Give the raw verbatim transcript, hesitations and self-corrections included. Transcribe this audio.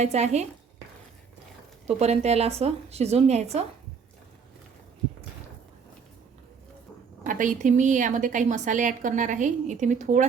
आहे तोपर्यंत याला असं शिजवून घ्यायचं. आता इथे मी यामध्ये काही मसाले ॲड करणार आहे. इथे मी थोडा.